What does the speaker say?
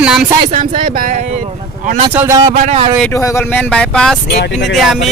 নামচাই চামচাই অৰুণাচল যাব পাৰে। আৰু এইটো হৈ গ'ল মেইন বাইপাছ। এইপিনেদি আমি।